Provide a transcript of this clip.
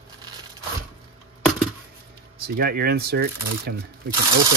So you got your insert, and we can open.